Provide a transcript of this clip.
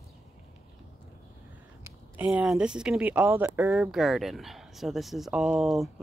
And this is going to be all the herb garden. So this is all